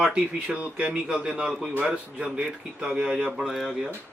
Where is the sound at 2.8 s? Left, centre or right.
Centre.